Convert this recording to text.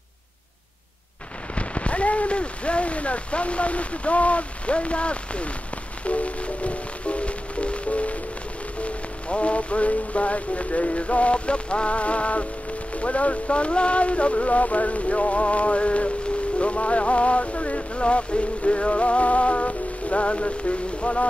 Her name is Jane, as sung by Mr. George J. Gaskin. Oh, bring back the days of the past, with the sunlight of love and joy. To my heart there is nothing dearer than the scenes when I